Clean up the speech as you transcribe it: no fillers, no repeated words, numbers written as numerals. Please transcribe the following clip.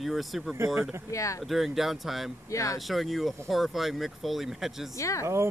You were super bored during downtime, showing you horrifying Mick Foley matches. Yeah. Oh.